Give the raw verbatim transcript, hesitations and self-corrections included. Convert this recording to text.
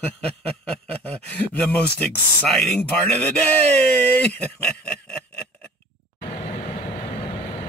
The most exciting part of the day.